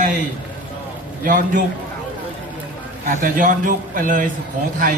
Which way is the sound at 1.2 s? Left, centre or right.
Right.